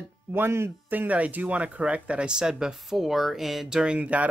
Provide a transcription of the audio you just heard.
One thing that I do want to correct that I said before during that